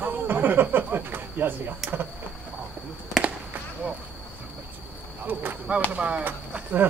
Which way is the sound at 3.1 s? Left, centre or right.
Centre.